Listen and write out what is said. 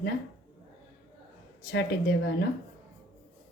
છાંટી દેવાનો.